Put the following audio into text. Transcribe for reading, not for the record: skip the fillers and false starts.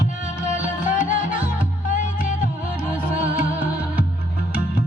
কাল সারানা পাই যে দর্শন।